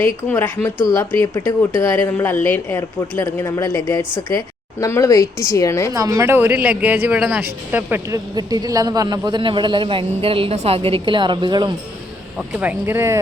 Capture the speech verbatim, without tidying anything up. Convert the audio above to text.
അലൈക്കും വറഹമത്തുള്ള. പ്രിയപ്പെട്ട കൂട്ടുകാരെ, നമ്മൾ അൽഐൻ എയർപോർട്ടിൽ ഇറങ്ങി നമ്മളെ ലഗേജ് ഒക്കെ നമ്മൾ വെയിറ്റ് ചെയ്യാണ്. നമ്മുടെ ഒരു ലഗേജ് ഇവിടെ നഷ്ടപ്പെട്ടിട്ട് കിട്ടിയിട്ടില്ല എന്ന് പറഞ്ഞപ്പോൾ തന്നെ ഇവിടെ എല്ലാവരും ഭയങ്കര, എല്ലാവരും സഹകരിക്കലും അറബികളും ഒക്കെ ഭയങ്കര.